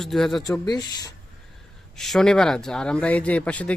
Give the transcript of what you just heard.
2024 শনিবার আজ। আর আমরা এই যে এপাশে।